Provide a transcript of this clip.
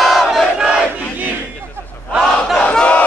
Μετράει τη γη.